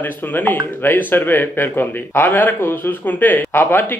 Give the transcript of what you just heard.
సాధిస్తుందని rise survey పేర్కొంది. ఆ మేరకు చూసుకుంటే ఆ పార్టీ